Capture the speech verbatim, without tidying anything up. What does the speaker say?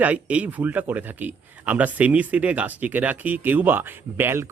এই ভুলটা করে থাকি। আমরা সেমি সিডে গাছটিকে রাখি, কেউ বা ব্যালকনি।